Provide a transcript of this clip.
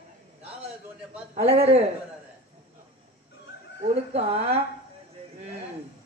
அழகரு ஒழுக்கம்.